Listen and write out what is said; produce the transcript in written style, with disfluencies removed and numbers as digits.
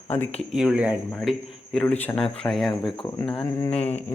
ಅದಕ್ಕೆ ಈರುಳ್ಳಿ ಆ್ಯಡ್ ಮಾಡಿ, ಈರುಳ್ಳಿ ಚೆನ್ನಾಗಿ ಫ್ರೈ ಆಗಬೇಕು. ನಾನೇ.